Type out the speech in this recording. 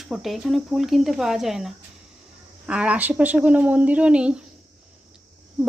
ফোটে, এখানে ফুল কিনতে পাওয়া যায় না। আর আশেপাশে কোনো মন্দিরও নেই।